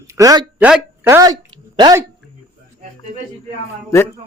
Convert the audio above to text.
এই এই এই এই।